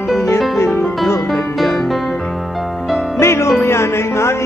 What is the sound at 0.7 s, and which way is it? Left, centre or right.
Music, left.